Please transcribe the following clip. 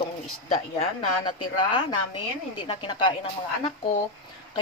Itong isda yan na natira namin, hindi na kinakain ng mga anak ko.